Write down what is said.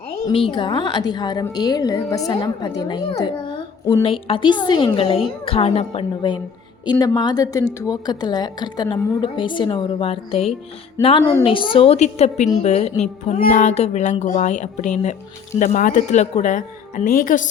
மீகா அதிகாரம் 7 வசனம் 15. உன்னை அதிசயங்களை காண பண்ணுவேன். இந்த மாதத்தின் துவக்கத்தில் கர்த்தர் நம்மோடு பேசின ஒரு வார்த்தை, நான் உன்னை சோதித்த பின்பு நீ பொன்னாக விளங்குவாய் அப்படின்னு. இந்த மாதத்தில் கூட அநேக